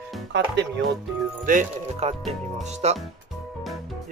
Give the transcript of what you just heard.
買ってみようっていうので、買ってみました。